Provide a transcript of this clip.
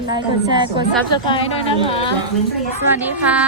ไลค์กดแชร์กด Subscribe ด้วยนะคะ สวัสดีค่ะ